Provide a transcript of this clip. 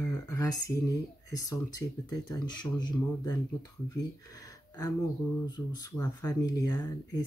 Raciner et sentir peut-être un changement dans votre vie amoureuse ou soit familiale. Et